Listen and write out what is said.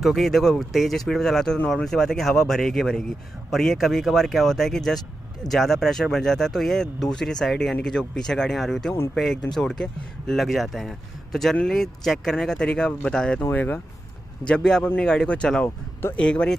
क्योंकि देखो तेज़ स्पीड में चलाते हो तो नॉर्मल सी बात है कि हवा भरेगी भरेगी, और ये कभी कभार क्या होता है कि जस्ट ज़्यादा प्रेशर बन जाता है तो ये दूसरी साइड यानी कि जो पीछे गाड़ियाँ आ रही होती हैं उन पर एकदम से उड़ के लग जाता है। तो जनरली चेक करने का तरीका बता देता हूँ एक, जब भी आप अपनी गाड़ी को चलाओ तो एक बार ये।